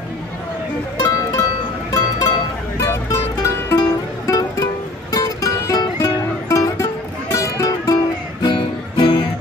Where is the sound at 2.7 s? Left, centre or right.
Left.